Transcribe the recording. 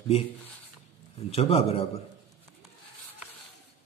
2. જબા બરાબર.